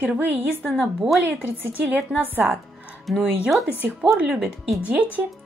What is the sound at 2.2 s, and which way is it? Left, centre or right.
Speech, right.